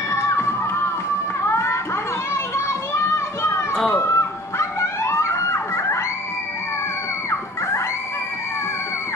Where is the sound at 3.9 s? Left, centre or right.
Left.